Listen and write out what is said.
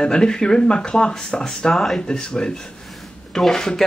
And if you're in my class that I started this with, don't forget.